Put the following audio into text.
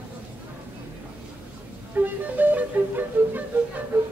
(no speech)